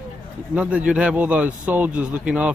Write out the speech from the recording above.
Not that you'd have all those soldiers looking after.